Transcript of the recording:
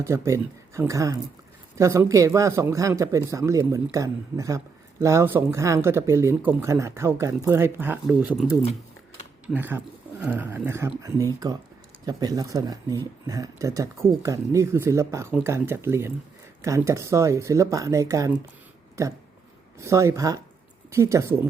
จะเป็นข้างๆ จะสังเกตว่าสองข้างจะเป็นสามเหลี่ยมเหมือนกันนะครับ แล้วสองข้างก็จะเป็นเหรียญกลมขนาดเท่ากัน เพื่อให้พระดูสมดุล นะครับ นะครับ อันนี้ก็จะเป็นลักษณะนี้นะฮะจะจัดคู่กันนี่คือศิลปะของการจัดเหรียญการจัดสร้อย ศิลปะในการ จัด สร้อยพระ ที่จะสวม